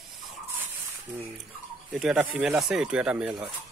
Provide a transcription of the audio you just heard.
এইটো এটা ফিমেল আছে, এইটো এটা মেল হয়।